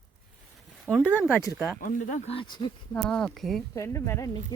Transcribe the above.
ஒன்று தான் காய்ச்சிருக்கா? ஒன்று தான் காய்ச்சிருக்கு. ஓகே. ரெண்டு மரம் நிற்கி.